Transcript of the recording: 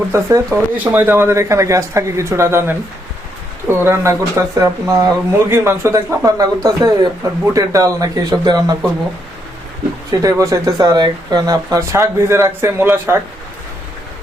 করতেছে। তো এই সময়টা আমাদের এখানে গ্যাস থাকে কিছুটা, জানেন। তো রান্না করতেছে আপনার মুরগির মাংস দেখলাম রান্না করতেছে, আপনার বুটের ডাল নাকি এইসব দিয়ে রান্না করবো সেটাই বসাইতেছে। আর এখানে আপনার শাক ভেজে রাখছে, মূলা শাক।